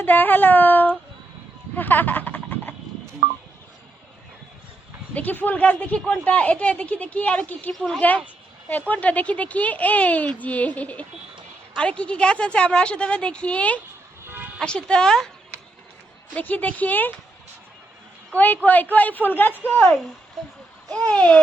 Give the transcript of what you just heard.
Hello, দেখি ফুল গাছ দেখি কোনটা, এটা দেখি দেখি আর কি কি ফুল গাছ, কোনটা দেখি দেখি, এই যে আরে কি কি গাছ আছে আমরা আসে তবে দেখি, আসে তো দেখি দেখি, কই কই কই ফুল গাছ কই?